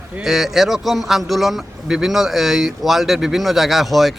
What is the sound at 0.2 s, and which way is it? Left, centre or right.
A man's voice, centre.